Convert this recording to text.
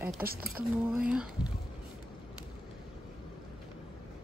Это что-то новое.